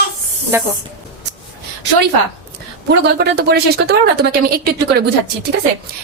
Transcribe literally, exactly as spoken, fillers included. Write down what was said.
দেখো শরীফা, পুরো গল্পটা তো পড়ে শেষ করতে পারবো না, তোমাকে আমি একটু একটু করে বুঝাচ্ছি, ঠিক আছে?